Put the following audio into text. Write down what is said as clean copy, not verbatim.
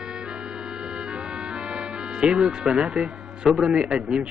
Все его экспонаты собраны одним.